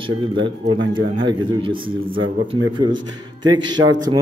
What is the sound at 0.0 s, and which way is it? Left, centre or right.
A man's voice, right.